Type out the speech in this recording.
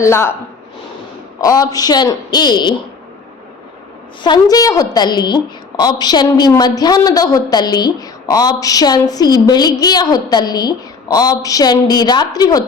Option A ಸಂಜೆಯ ಹೊತ್ತಲ್ಲಿ, option B ಮಧ್ಯಾಹ್ನದ ಹೊತ್ತಲ್ಲಿ, ಆಪ್ಷನ್ ಸಿ ಬೆಳಿಗ್ಗೆಯ ಹೊತ್ತಲ್ಲಿ, ಆಪ್ಷನ್ ಡಿ ರಾತ್ರಿ ಹೊತ್ತಲ್ಲಿ.